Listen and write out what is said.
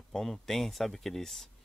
Japão não tem, sabe, aqueles.